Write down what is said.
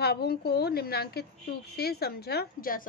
भावों को निम्नांकित रूप से समझा जा सकता।